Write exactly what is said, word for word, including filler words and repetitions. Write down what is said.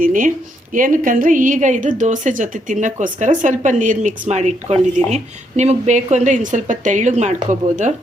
ಏನಕ್ಕಂದರೆ ಈಗ ಇದು ದೋಸೆ ಜೊತೆ ತಿನ್ನೋಕ್ಕೋಸ್ಕರ ಸ್ವಲ್ಪ ನೀರು ಮಿಕ್ಸ್ ಮಾಡಿ ಇಟ್ಕೊಂಡಿದ್ದೀನಿ. ನಿಮಗೆ ಬೇಕು ಅಂದರೆ ಇನ್ನು ಸ್ವಲ್ಪ ತೆಳ್ಳಗೆ ಮಾಡ್ಕೋಬೋದು.